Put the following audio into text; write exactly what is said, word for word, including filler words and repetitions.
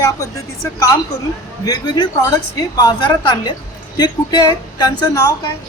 या पद्धतीचं काम करून वेगवेगळे प्रॉडक्ट्स हे बाजारात आणले. ते कुठे आहेत, त्यांचं नाव काय?